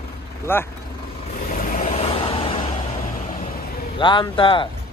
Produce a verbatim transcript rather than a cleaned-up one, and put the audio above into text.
ल लाम त।